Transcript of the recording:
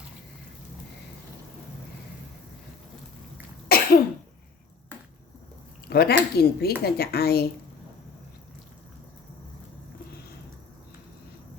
พอได้กลิ่นพริกก็จะไอ